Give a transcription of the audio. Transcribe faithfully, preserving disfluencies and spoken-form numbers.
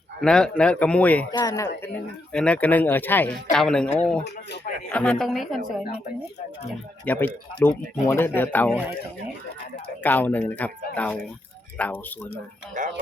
เนอะเนอะกระมุย จ้าเนอะกันนึง เออเนอะกระหนึ่งเออใช่เก้าหนึ่งโอ้ เอามาตรงนี้คนสวยมาตรงนี้ อย่าไปดูหัวเด้อเดี๋ยวเตา ยายตรงนี้ เก้าหนึ่งนะครับ เตาเตาสวยมาก